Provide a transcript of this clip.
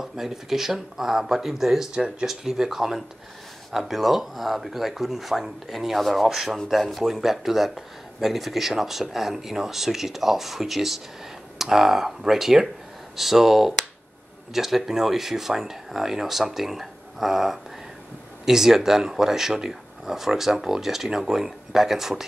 Magnification, but if there is, just leave a comment below, because I couldn't find any other option than going back to that magnification option and switch it off, which is right here. So just let me know if you find something easier than what I showed you. For example, just going back and forth.